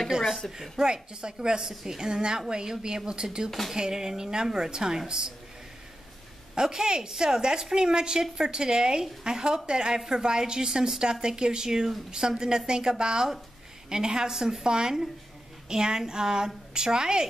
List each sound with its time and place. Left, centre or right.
0.6 s a woman's voice: centre
3.4 s speech: centre
3.7 s a woman's voice: centre
6.5 s a woman's voice: centre